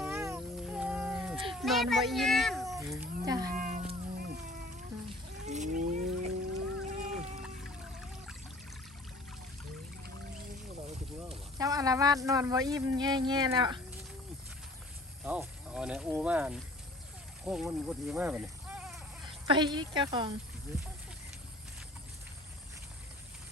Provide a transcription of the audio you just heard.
นอนบ่อิ่ม จ้ะ เจ้าอาละวาดนอนบ่อิ่มแง่ๆแล้ว เอาเนี่ยอูมา โค้งมันบ่ถือมาบัดนี้ ไปอีกเจ้าของ